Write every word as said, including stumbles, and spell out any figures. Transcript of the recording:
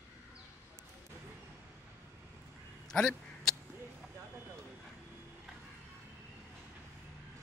अरे।